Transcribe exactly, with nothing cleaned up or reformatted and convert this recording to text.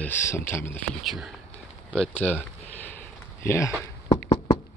Sometime in the future. But uh, yeah.